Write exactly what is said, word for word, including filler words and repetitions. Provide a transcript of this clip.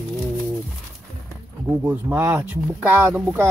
O Google Smart, um bocado, um bocado.